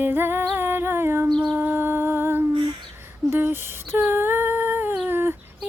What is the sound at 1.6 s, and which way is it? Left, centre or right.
Humming, right.